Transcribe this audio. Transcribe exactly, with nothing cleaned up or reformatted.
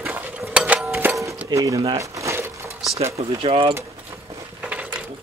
to aid in that step of the job.